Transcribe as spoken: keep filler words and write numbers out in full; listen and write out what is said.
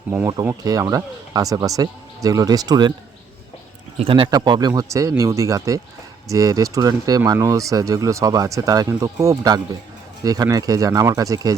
মোমো টোমো খেয়ে আমরা আশেপাশে যেগুলো রেস্টুরেন্ট, এখানে একটা প্রবলেম হচ্ছে নিউ দীঘাতে যে রেস্টুরেন্টে মানুষ যেগুলো সব আছে তারা কিন্তু খুব ডাকবে যে এখানে খেয়ে যান, আমার কাছে খেয়ে।